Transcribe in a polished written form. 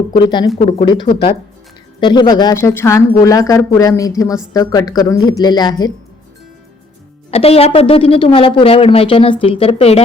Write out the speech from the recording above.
कुरकुरीत आणि कुडकुडीत होतात. तर हे बघा, अशा छान गोलाकार पुऱ्या मी इथे मस्त कट करून घेतलेल्या आहेत. आता या पद्धतीने तुम्हाला पुऱ्या बनवायच्या नसतील तर पेढ्या.